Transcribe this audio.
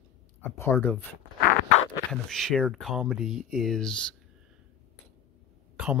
A part of kind of shared comedy is comedy.